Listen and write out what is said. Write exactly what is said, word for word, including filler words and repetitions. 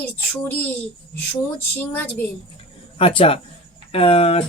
ছুরি, সূচ, শিং মাছ, বেল। আচ্ছা, আহ,